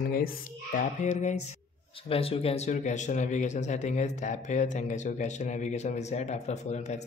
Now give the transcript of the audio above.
Guys, tap here guys. So friends, you can see your gesture navigation setting guys, tap here, then guys your gesture navigation will set after 4 and 5.